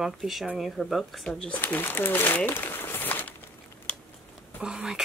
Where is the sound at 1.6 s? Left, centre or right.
Left.